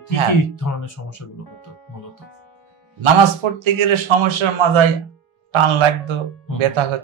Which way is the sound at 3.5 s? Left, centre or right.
Right.